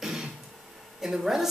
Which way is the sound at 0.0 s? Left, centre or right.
Centre.